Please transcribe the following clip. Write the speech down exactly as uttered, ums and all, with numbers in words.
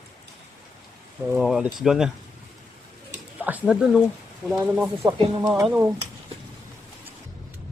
So, let's go na. Taas na dun, oh. Wala na mga sasakyan ng mga ano.